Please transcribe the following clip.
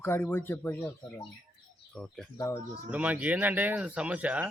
కాడికి పోయి చెప్పేసి వస్తారు. ఓకే. దావా చేసి. ఇప్పుడు మనకి ఏంటంటే సమస్య.